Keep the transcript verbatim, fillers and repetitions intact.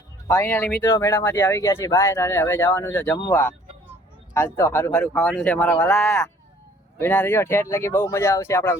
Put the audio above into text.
Finally મિત્રો, મેળામાંથી આવી ગયા છીએ બહાર અને હવે જવાનું છે જમવા. આજ તો સારું સારું ખાવાનું છે મારા વાલા. બિના રહ્યો ઠેઠ લગી, બહુ મજા આવશે આપણા.